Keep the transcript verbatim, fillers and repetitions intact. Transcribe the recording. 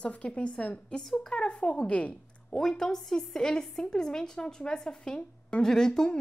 Só fiquei pensando, e se o cara for gay? Ou então se ele simplesmente não tivesse afim? É um direito humano.